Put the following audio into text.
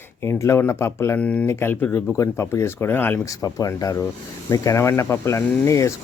ఇంట్లో ఉన్న పప్పులన్నీ కలిపి రుబ్బుకొని పప్పు చేసుకోవడం ఆల్మిక్స్ పప్పు అంటారు. మీకు కనబడిన పప్పులన్నీ వేసుకొని.